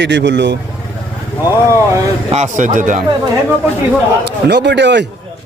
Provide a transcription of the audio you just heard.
এটাই বললো। আশ্চর্য দাম, 90 টাকা ওই।